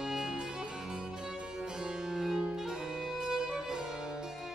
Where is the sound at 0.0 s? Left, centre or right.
Centre.